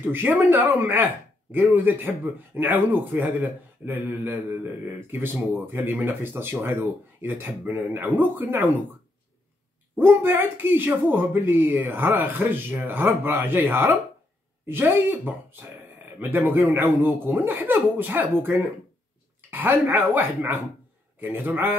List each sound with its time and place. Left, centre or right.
0.0 s speech: right
9.9 s speech: right